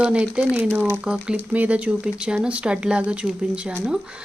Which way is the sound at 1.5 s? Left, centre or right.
Right.